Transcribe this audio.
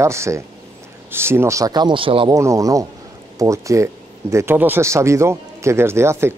Si nos sacamos el abono o no, porque de todos es sabido que desde hace